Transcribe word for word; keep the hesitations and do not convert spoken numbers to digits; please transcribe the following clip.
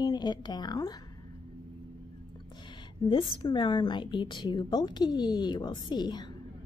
It down. This yarn might be too bulky. We'll see.